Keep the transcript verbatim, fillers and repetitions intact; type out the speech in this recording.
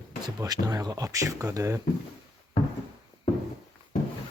İçi başdan ayağa apşivkadır.